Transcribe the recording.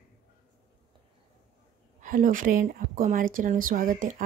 Hello friend, आपको हमारे channel में स्वागत है।